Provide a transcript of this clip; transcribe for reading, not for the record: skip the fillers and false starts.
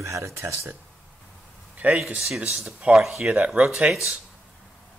How to test it. Okay, you can see this is the part here that rotates.